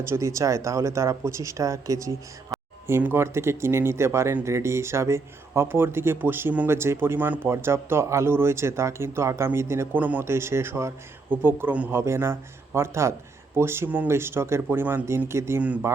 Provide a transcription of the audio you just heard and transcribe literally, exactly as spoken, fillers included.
যদি চায় তাহলে তারা পঁচিশ টাকা কেজি হিমঘর থেকে কিনে নিতে পারেন রেডি হিসাবে। অপরদিকে পশ্চিমবঙ্গে যে পরিমাণ পর্যাপ্ত আলু রয়েছে তা কিন্তু আগামী দিনে কোনো মতেই শেষ হওয়ার উপক্রম হবে না। অর্থাৎ পশ্চিমবঙ্গে স্টকের পরিমাণ দিনকে দিন।